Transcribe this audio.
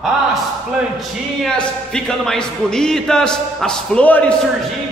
As plantinhas ficando mais bonitas, as flores surgindo.